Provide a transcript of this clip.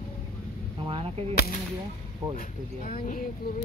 Yang mana kayak dia ini dia? Oh, itu dia. Anjing, peluru.